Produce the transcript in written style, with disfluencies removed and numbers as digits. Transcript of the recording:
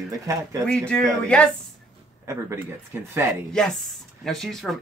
The cat gets confetti. We do, yes. Everybody gets confetti. Yes. Now she's from